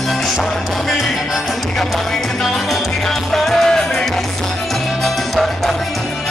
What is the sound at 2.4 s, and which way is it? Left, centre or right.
Music, centre.